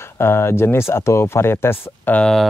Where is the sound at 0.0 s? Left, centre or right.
Left.